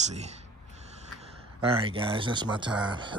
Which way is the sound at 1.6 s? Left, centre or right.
Centre.